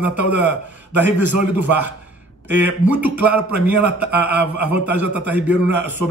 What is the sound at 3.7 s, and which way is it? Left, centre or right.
Speech, left.